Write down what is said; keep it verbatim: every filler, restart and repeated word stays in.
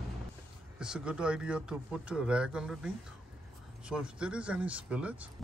It's a good idea to put a rag underneath, so if there is any spillage.